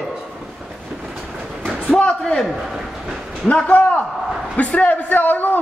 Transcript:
Смотрим! Нако! Быстрее, быстрее, ойлун!